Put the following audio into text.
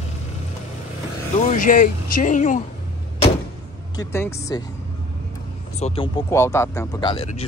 Do jeitinho que tem que ser. Soltei um pouco alta a tampa, galera, de